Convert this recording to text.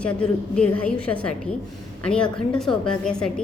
दीर्घायुष्यासाठी आणि अखंड सौभाग्यासाठी.